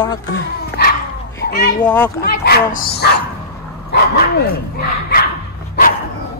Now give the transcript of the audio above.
Walk across.